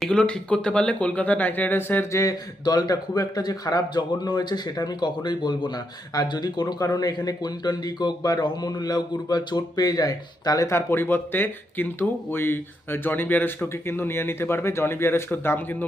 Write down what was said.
এগুলো ঠিক করতে পারলে কলকাতা নাইট রাইডার্সের যে দলটা খুব একটা যে খারাপ জঘন্য হয়েছে সেটা আমি কখনোই বলবো না। আর যদি কোনো কারণে এখানে Quinton de Kock বা রহমানুল্লাহ গুরবাজ চোট পেয়ে যায়, তাহলে তার পরিবর্তে কিন্তু ওই জনি বেয়ারস্টোকে কিন্তু নিয়ে নিতে পারবে। জনি বেয়ারস্টোর দাম কিন্তু